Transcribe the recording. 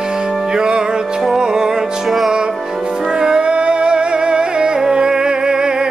Your torch of flame.